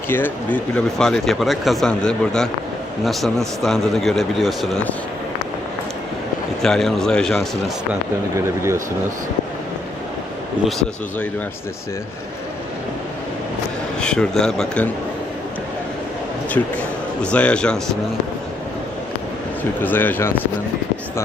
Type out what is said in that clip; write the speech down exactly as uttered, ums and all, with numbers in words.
Türkiye büyük bir lobi faaliyeti yaparak kazandı. Burada NASA'nın standını görebiliyorsunuz. İtalyan Uzay Ajansı'nın standlarını görebiliyorsunuz. Uluslararası Uzay Üniversitesi. Şurada bakın, Türk Uzay Ajansı'nın Türk Uzay Ajansı'nın.